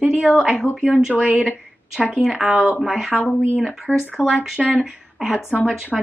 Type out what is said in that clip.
Video. I hope you enjoyed checking out my Halloween purse collection. I had so much fun.